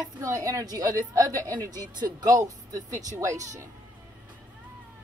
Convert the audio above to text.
Masculine energy or this other energy to ghost the situation.